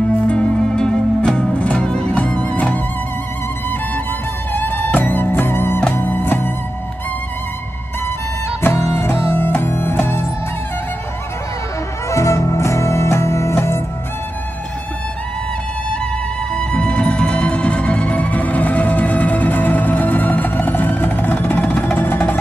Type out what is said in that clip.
(no speech)